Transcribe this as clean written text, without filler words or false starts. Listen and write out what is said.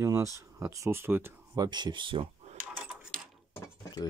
У нас отсутствует вообще все. То